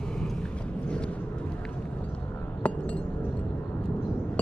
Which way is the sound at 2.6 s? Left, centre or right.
Left.